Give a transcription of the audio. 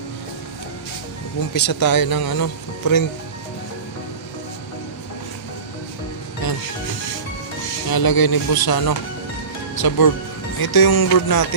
Umpisa tayo ng ano, print. Yan. Nalagay ni boss sa ano, sa board. Ito yung board natin.